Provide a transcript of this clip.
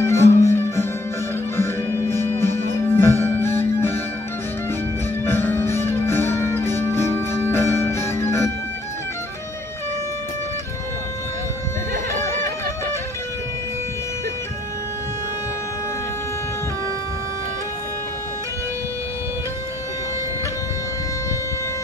(no speech)